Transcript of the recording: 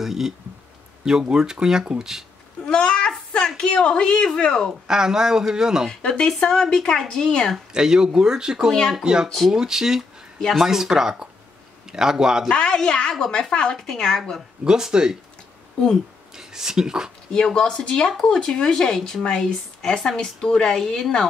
E iogurte com Yakult. Nossa, que horrível! Ah, não é horrível não. Eu dei só uma bicadinha. É iogurte com Yakult e mais fraco. Aguado. Ah, e água, mas fala que tem água. Gostei. 1. 5. E eu gosto de Yakult, viu, gente? Mas essa mistura aí, não.